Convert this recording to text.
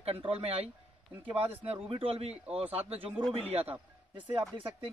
Control में आई। इनके बाद इसने रूबीट्रोल भी और साथ में जुंगरू भी लिया था, जिससे आप देख सकते हैं।